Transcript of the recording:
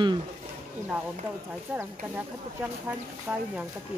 Inah awm deuh char char ang ka nia khata tang khan ka kai niang ka ti.